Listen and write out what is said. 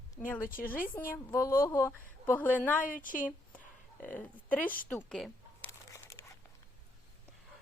Мелочи жизни, волого поглинаючі, три штуки.